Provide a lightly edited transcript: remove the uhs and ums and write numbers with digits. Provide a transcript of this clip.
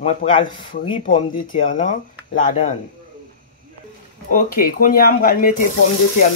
Mwen pral fri pòmdetè lan ladan. Ok, kounye a m pral mete pòmdetè.